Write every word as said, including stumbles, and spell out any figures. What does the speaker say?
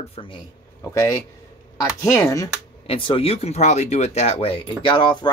For me, okay? I can, and so you can probably do it that way. If you've got arthritis,